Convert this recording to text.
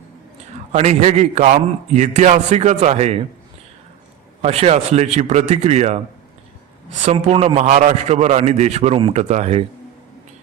आणि हे काम ऐतिहासिकच आहे असे असल्याची प्रतिक्रिया संपूर्ण महाराष्ट्रभर आणि देशभर उमटत आहे.